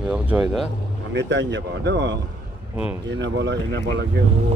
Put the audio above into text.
Yo'q joyida. Metanga borda. Ena bola, ena bolaga.